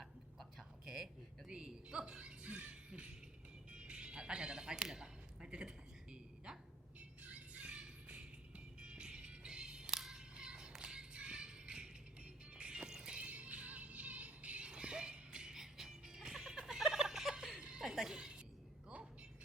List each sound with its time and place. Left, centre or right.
0.9 s a sound: centre
1.5 s music: centre
13.2 s music: right